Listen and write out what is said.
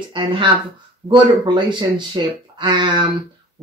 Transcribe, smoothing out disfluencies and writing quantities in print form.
And have good relationship.